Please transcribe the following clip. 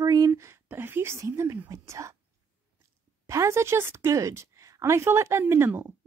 Green, but have you seen them in winter? Pears are just good, and I feel like they're minimal.